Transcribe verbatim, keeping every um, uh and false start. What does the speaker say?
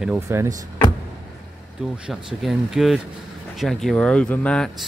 In all fairness. Door shuts again, good. Jaguar overmat.